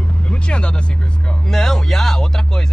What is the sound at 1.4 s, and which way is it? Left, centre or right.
Speech, centre.